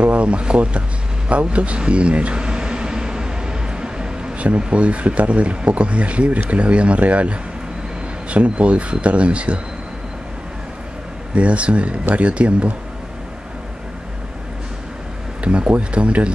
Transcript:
Robado mascotas, autos y dinero. Ya no puedo disfrutar de los pocos días libres que la vida me regala. Ya no puedo disfrutar de mi ciudad. Desde hace varios tiempo que me acuesto, miro el